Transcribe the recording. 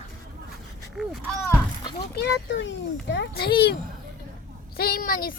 아, 모기가 또 있는데? 선생님만.